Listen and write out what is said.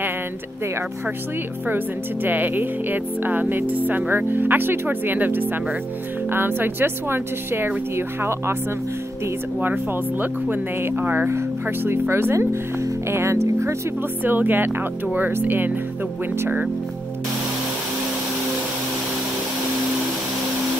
And they are partially frozen today. It's mid-December, actually towards the end of December. So I just wanted to share with you how awesome these waterfalls look when they are partially frozen and encourage people to still get outdoors in the winter.